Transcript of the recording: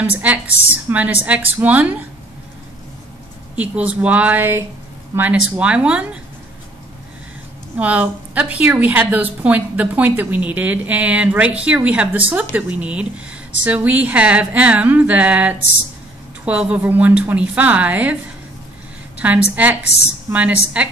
X minus x1 equals y minus y1. Well, up here we had the point that we needed, and right here we have the slope that we need. So we have m, that's 12 over 125, times x minus